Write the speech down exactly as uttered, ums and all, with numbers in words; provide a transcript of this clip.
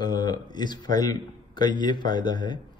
इस फाइल का ये फ़ायदा है।